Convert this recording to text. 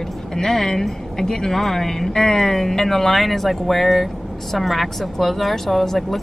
And then I get in line, and the line is like where some racks of clothes are. So I was like looking.